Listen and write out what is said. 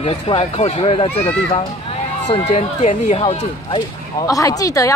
觉突然 coach 会在这个地方瞬间电力耗尽，哎，我还记得要。